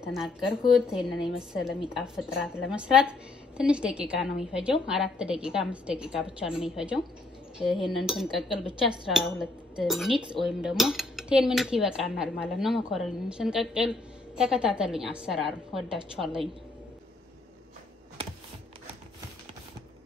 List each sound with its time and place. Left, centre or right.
0.0 s cutlery: centre